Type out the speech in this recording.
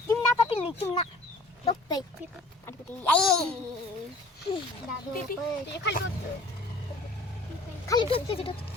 चिमणाचा पिल्लू, चिमणा बघतोय. खाली. खाली.